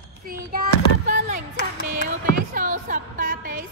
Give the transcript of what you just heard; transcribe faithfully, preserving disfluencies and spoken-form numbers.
時間七分零七秒，比數十八比。